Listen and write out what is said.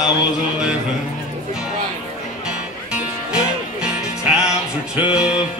I was 11. Times were tough.